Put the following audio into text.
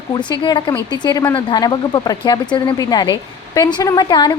കുടിശ്ശികയടക്കം എത്തിച്ചേരുമെന്ന് ധനവകുപ്പ് പ്രഖ്യാപിച്ചതിനു പിന്നാലെ പെൻഷനും മറ്റ്.